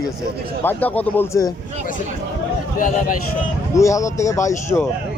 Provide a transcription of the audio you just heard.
গেছে। বাড়িটা কত বলছে? 2000 থেকে 2200।